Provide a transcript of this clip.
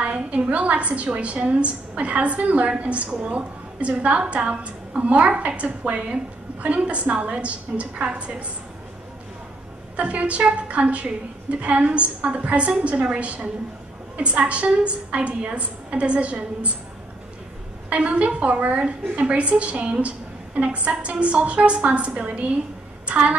In real life situations what has been learned in school is without doubt a more effective way of putting this knowledge into practice. The future of the country depends on the present generation, its actions, ideas, and decisions. By moving forward, embracing change, and accepting social responsibility, Thailand.